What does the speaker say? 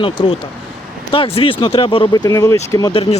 Круто. Так, звісно, треба робити невеличкі модернізації.